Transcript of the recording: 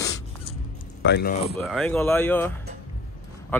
I know, but I ain't gonna lie, y'all. I'm